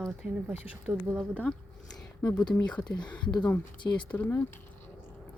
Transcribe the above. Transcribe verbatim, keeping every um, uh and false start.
От я не бачу, щоб тут була вода. Ми будемо їхати додому цією стороною.